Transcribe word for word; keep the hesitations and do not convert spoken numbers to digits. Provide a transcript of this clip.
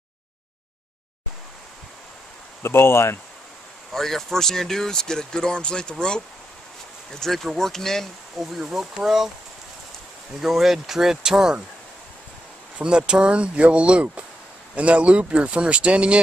The bowline. All right, you got first thing you're gonna do is get a good arm's length of rope. You drape your working end over your rope corral. And go ahead and create a turn. From that turn, you have a loop. In that loop, you're from your standing end.